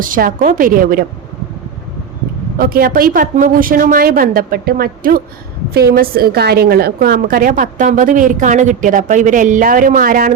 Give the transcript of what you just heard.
Chacko Periyapuram. Okay, അപ്പോൾ ഈ പത്മഭൂഷണുമായി ബന്ധപ്പെട്ട് മറ്റു ഫേമസ് കാര്യങ്ങൾ നമുക്കറിയാം. 19 പേർക്കാണ് കിട്ടിയത്. അപ്പോൾ ഇവരെല്ലാവരും ആരാണ്?